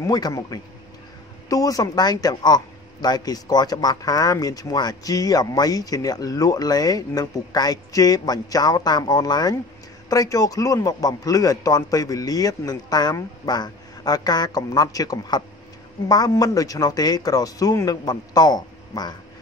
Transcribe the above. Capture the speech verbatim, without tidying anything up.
មួយខាងមុខនេះ។ តួសម្ដែងទាំងអស់ដែលគេស្គាល់ច្បាស់ថាមានឈ្មោះអាជីអាមីជាអ្នកលក់ឡេនិងពូកែជេរបញ្ចោតាមអនឡាញ ត្រូវចូលខ្លួនមកបំភ្លឺឲ្យទាន់ពេលវេលានិងតាមបាទការកំណត់ជាកំហិត។ បើមិនដូច្នោះទេ ក្រសួងនឹងបន្តបាទ។